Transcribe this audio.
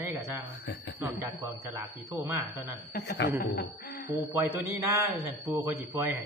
ก็ช่าง นอกจากกองสลากที่โทรมาเท่านั้น ครับปู ปูปล่อยตัวนี้นะซั่นปูค่อยสิปล่อยให้